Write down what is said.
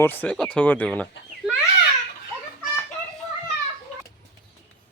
মরছে, কথা করে দেবো না।